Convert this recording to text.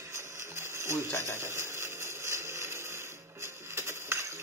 Ui, chạy chạy chạy.